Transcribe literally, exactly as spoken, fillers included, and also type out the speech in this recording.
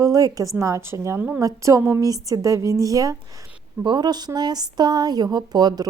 Велике значення. Ну, на цьому місці, де він є, борошниста його подруга.